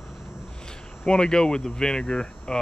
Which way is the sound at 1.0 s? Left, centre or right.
Left.